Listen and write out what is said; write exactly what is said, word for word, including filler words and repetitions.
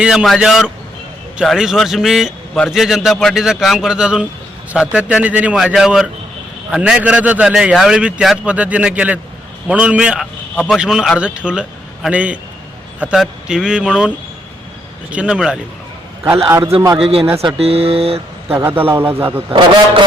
माझ्यावर चाळीस वर्ष मी भारतीय जनता पार्टीचं काम करत असून सातत्याने त्यांनी माझ्यावर अन्याय करतच आले. यावेळी मी त्याच पद्धतीने केलेत, म्हणून मी अपक्ष म्हणून अर्ज ठेवलं आणि आता टी व्ही म्हणून चिन्ह मिळाले. काल अर्ज मागे घेण्यासाठी तगादा लावला जात होता.